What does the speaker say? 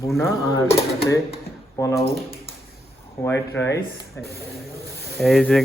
ভুনা আর সাথে pulao, white rice. এই যে।